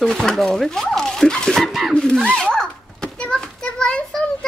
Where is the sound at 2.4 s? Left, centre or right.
Centre.